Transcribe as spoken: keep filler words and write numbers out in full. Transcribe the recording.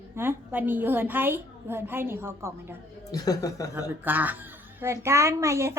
ฮะวันนี้อยู่เฮินไพ่อยู่เฮินไพ่นี่ขอกล่องกันเด้อ อเมริกา เฮินกลางมายาย